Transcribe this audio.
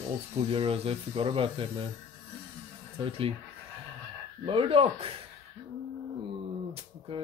Old school heroes, I forgot about that, man. Totally. MODOK. Okay.